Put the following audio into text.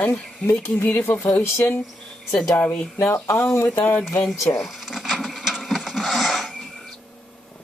Making beautiful potion, said Darby. Now on with our adventure.